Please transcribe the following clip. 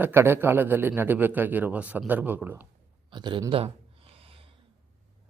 ಕಡೆ ಕಾಲದಲ್ಲಿ ನಡಿಬೇಕಾಗಿರುವ ಸಂದರ್ಭಗಳು. ಅದರಿಂದ.